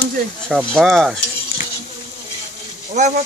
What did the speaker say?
সাবাস।